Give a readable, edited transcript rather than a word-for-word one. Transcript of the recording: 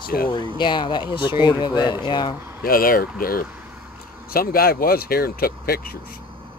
Story. Yeah, that history of it. Yeah. Yeah, there. Some guy was here and took pictures.